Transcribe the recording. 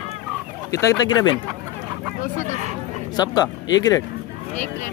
कितना कितना गिरा बहन? 200 200। सबका एक रेट? एक रेट।